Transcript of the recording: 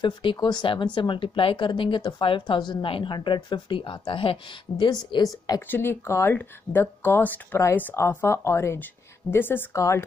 50 को 7 से मल्टीप्लाई कर देंगे तो 5950 आता है। This is actually called the cost price of a orange. This is called.